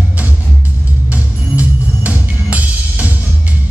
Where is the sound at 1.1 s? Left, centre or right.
Right.